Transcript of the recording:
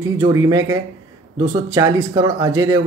थी जो रीमेक है। 240 करोड़ अजय देवगन।